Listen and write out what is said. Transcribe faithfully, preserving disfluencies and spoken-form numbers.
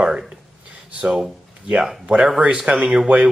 So yeah, whatever is coming your way.